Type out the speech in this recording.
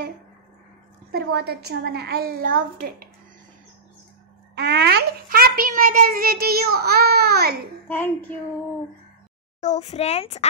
पर बहुत अच्छा बना। I loved it. And happy Mother's Day to you all. Thank you. तो फ्रेंड्स।